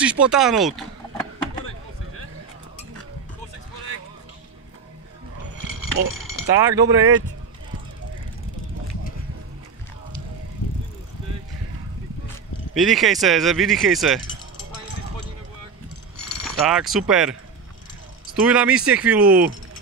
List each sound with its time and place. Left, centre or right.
0.0 s speech: centre
6.0 s speech: right
6.6 s speech: centre
12.7 s speech: centre
16.4 s speech: centre